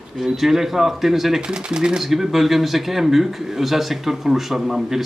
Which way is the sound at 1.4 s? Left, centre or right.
Right.